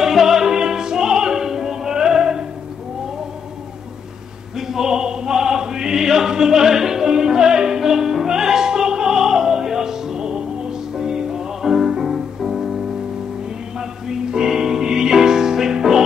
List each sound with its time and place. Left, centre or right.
0.0 s opera: centre
4.6 s music: centre